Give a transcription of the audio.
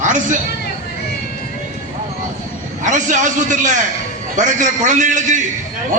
அரசு ஆஸ்பத்திரியில பிறக்கிற குழந்தைகளுக்கு.